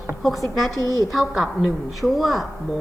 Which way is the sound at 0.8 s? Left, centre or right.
Left.